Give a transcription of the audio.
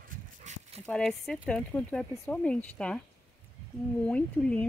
Não parece ser tanto quanto é pessoalmente, tá? Muito lindo.